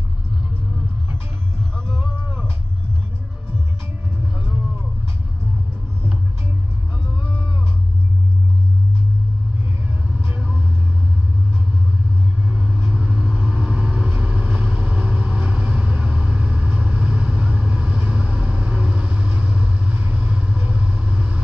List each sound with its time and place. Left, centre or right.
2.0 s a sound: right
10.3 s vehicle: right
12.4 s vehicle: centre